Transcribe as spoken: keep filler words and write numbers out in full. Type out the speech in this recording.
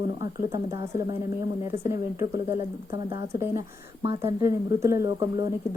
అట్లు తమ దాసులమైన మేము నెరసిన వెంట్రుకలు గల తమ దాసుడైన మా తండ్రిని మృతుల లోకంలోనికి.